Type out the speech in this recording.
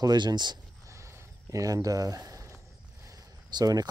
Collisions. And so in a